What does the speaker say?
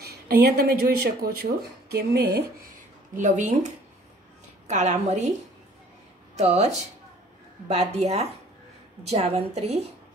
અહીંયા તમે જોઈ શકો છો કે મેં લવિંગ, કાળા મરી, તજ, બાદિયા, જાવંત્રી.